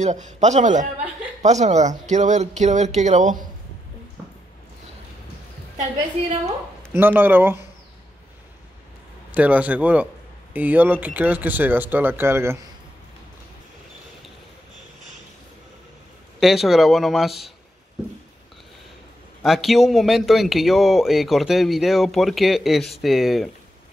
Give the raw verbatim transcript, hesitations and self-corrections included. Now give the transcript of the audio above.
Mira, pásamela. Pásamela. Quiero ver, quiero ver qué grabó. Tal vez sí grabó. No, no grabó. Te lo aseguro. Y yo lo que creo es que se gastó la carga. Eso grabó nomás. Aquí hubo un momento en que yo eh, corté el video porque este...